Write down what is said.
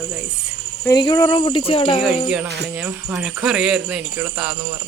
Guys. എനിക്കിവിടെ ഒരെണ്ണം പൊട്ടിച്ചാടാ. കഴിക്കുകയാണ്. അങ്ങനെ ഞാൻ വഴക്കറിയായിരുന്നു, എനിക്കിവിടെ താന്ന് പറഞ്ഞു.